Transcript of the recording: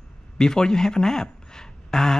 Before you have an app.